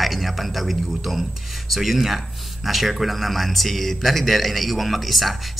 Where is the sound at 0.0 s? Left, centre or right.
Centre.